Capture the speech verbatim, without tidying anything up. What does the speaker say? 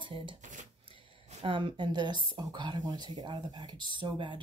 Um, and this, oh God, I want to take it out of the package so bad.